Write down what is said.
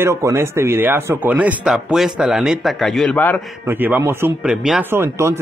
Pero con este videazo, con esta apuesta, la neta cayó el bar, nos llevamos un premiazo. Entonces